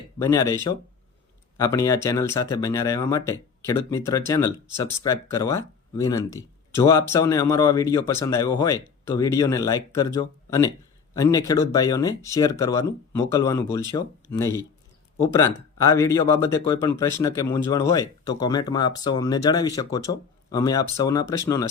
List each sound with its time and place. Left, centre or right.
0.2 s speech: centre